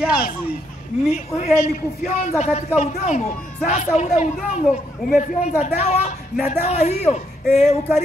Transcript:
Viazi ni kufyonza katika udongo. Sasa ule udongo umefyonza dawa na dawa hiyo.